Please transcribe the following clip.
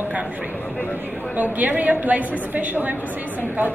Country. Bulgaria places special emphasis on cultural.